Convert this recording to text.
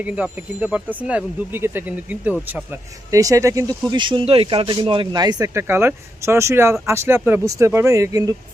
কিন্তু আপনি কিনতে পারতেছেন না এবং ডুপ্লিকেটটা কিন্তু কিনতে হচ্ছে আপনার। তো এই শাড়িটা কিন্তু খুবই সুন্দর, এই কালারটা কিন্তু অনেক নাইস একটা কালার। সরাসরি আসলে আপনারা বুঝতে পারবেন এটা কিন্তু।